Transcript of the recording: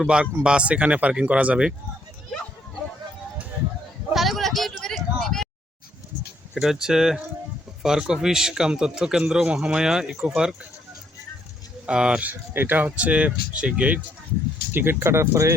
বাস এখানে পার্কিং করা যাবে। এটা হচ্ছে পার্ক অফিস কাম তথ্য কেন্দ্র, মহামায়া ইকো পার্ক। আর এটা হচ্ছে সেই গেট। টিকিট কাটার পরে।